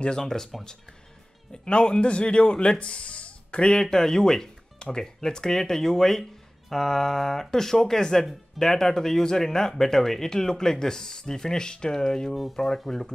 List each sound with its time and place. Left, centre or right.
0.0 s speech: left
0.5 s speech: centre
1.5 s speech: left
3.7 s speech: centre